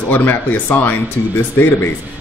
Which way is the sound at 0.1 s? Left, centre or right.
Left.